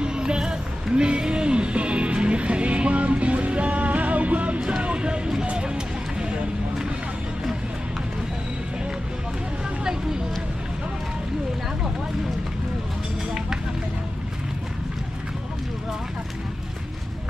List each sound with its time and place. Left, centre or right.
0.0 s music: right